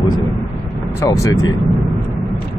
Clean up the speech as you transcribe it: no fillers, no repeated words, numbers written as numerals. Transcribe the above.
보세요. 차 없어요, 뒤에.